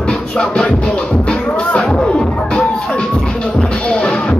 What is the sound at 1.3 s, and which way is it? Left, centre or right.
Music, left.